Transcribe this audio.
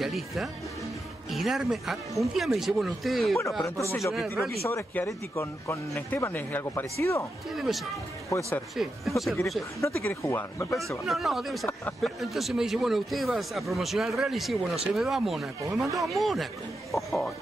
Y darme. Un día me dice, bueno, usted. Bueno, pero entonces lo que hizo ahora Schiaretti con Esteban es algo parecido. Sí, debe ser. Puede ser. Sí, no te querés jugar, me parece. No, debe ser. Pero entonces me dice, bueno, usted va a promocionar el rally. Sí, bueno, se me va a Mónaco. Me mandó a Mónaco. Oh.